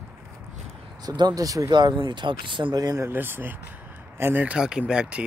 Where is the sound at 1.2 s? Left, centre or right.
Right.